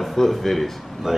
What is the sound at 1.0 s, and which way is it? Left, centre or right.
Speech, centre.